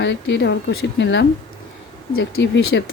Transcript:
আরেকটি double crochet নিলাম, যে একটি ভি শেপ।